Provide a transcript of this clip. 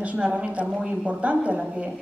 Es una herramienta muy importante a la que